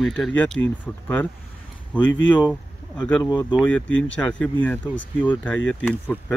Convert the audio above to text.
Metre या 3 foot पर हुई भी हो। अगर वो 2 या 3 शाखें भी हैं तो उसकी वो 2.5 या 3 फुट पर।